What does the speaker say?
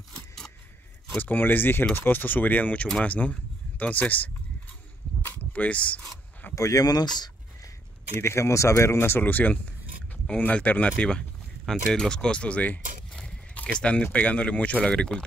Pues como les dije, los costos subirían mucho más, ¿no? Entonces, pues apoyémonos y dejemos saber una solución o una alternativa ante los costos de que están pegándole mucho a la agricultura.